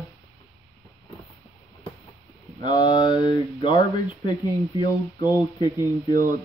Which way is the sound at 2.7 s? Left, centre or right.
Centre.